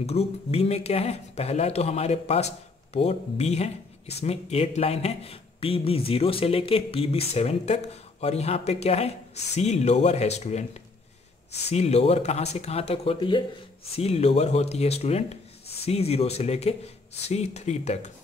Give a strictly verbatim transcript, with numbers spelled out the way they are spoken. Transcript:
Group B में क्या है, पहला तो हमारे पास पोर्ट बी है, इसमें एट लाइन है, P B zero से लेके P B seven तक। और यहाँ पे क्या है, सी लोअर है स्टूडेंट। सी लोअर कहाँ से कहाँ तक होती है, सी लोअर होती है student C zero से लेके सी थ्री तक।